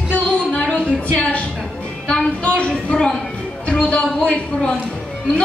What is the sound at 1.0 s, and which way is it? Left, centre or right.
Speech, left.